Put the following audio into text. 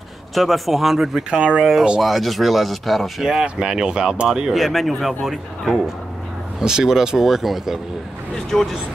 Turbo 400, Recaros. Oh wow, I just realized it's paddle shift. Yeah. Manual valve body or? Yeah, manual valve body. Cool. Let's see what else we're working with over here. Here's George's.